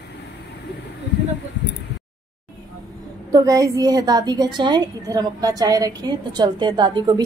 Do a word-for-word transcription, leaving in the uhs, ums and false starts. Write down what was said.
तो गाइज ये है दादी का चाय, इधर हम अपना चाय रखे हैं। तो चलते हैं दादी को भी।